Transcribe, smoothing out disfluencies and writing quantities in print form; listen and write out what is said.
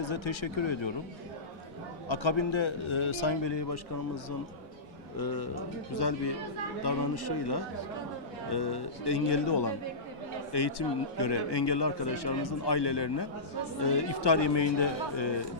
Size teşekkür ediyorum. Akabinde Sayın Belediye Başkanımızın güzel bir davranışıyla engelli olan eğitim gören engelli arkadaşlarımızın ailelerine iftar yemeğinde.